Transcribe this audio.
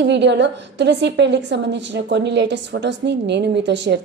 ఈ వీడియోలో తులసి పెళ్లికి సంబంధించిన కొన్ని లేటెస్ట్ ఫొటోస్ ని నేను మీతో షేర్.